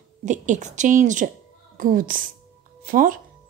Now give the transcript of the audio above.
They exchanged goods for